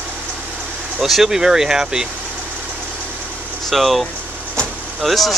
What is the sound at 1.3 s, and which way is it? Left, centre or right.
Speech, centre.